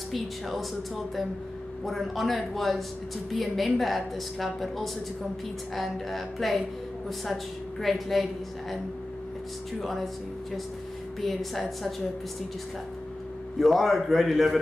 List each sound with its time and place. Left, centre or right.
0.1 s a woman's voice: centre
1.9 s a woman's voice: centre
7.8 s a woman's voice: centre
9.8 s a woman's voice: centre
11.1 s a woman's voice: centre
13.6 s a woman's voice: centre